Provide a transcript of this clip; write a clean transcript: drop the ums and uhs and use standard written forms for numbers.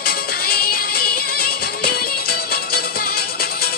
I'm your little butterfly.